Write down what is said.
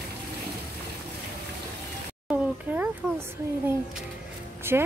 Oh, careful, sweetie.